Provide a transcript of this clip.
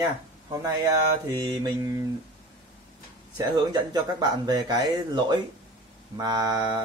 Nha. Hôm nay thì mình sẽ hướng dẫn cho các bạn về cái lỗi mà.